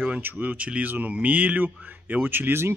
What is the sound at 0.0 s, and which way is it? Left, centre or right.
A man's voice, right.